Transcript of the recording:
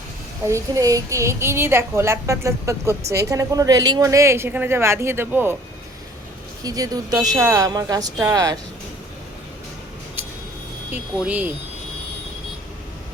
আর এখানে এই নিয়ে দেখো ল্যাতপাত ল্যাতপাত করছে, এখানে কোনো রেলিংও নেই, সেখানে যে বাঁধিয়ে দেবো। কি যে দুর্দশা আমার গাছটার, কি করি।